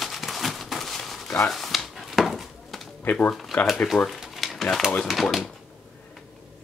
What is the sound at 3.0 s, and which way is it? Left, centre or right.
Speech, left.